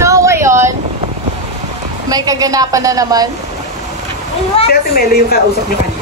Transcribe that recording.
So, ayun. May kaganapan na naman. Si Ate Melo yung kausap niyo kanina.